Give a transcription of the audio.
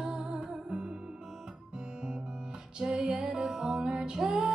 这夜的风儿吹。